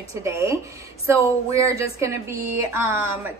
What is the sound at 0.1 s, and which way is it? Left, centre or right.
Speech, centre.